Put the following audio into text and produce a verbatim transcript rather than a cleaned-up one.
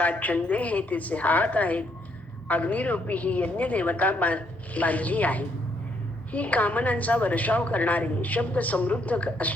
छंदे हे तिचे हात आहेत. अग्निरूपी ही यज्ञदेवता बांधली आहे. ही कामनांचा वर्षाव करणारी, शब्द समृद्ध.